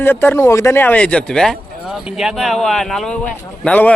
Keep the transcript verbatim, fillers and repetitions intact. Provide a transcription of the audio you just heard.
చెప్తారు, నువ్వు ఒకదానే యాభై ఐదు చెప్తివే. నలభై. నలభై.